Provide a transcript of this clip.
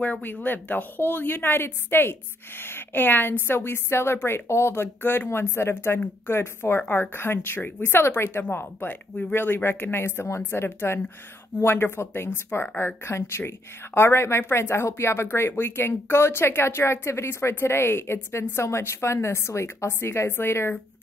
Where we live, the whole United States. And so we celebrate all the good ones that have done good for our country. We celebrate them all, but we really recognize the ones that have done wonderful things for our country. All right, my friends, I hope you have a great weekend. Go check out your activities for today. It's been so much fun this week. I'll see you guys later.